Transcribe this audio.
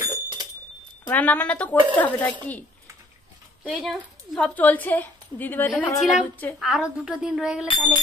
রান্না বান্না তো করতে হবে নাকি, তো এই জন্য সব চলছে। দিদিভাই তো ভেবেছিলাম আরো দুটো দিন রয়ে গেলে তাহলে।